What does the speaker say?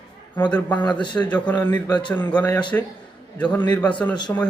আমাদের বাংলাদেশে যখন নির্বাচন গণায় আসে, যখন নির্বাচনের সময়।